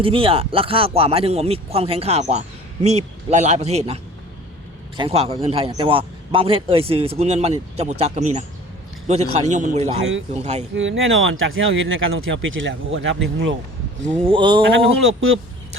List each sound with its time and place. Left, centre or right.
0.0 s a man's voice: right
10.8 s speech: right
14.0 s a man's voice: right
15.0 s speech: right